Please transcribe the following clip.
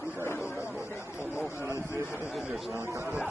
Onmogelijk ingenieurs aan kapot.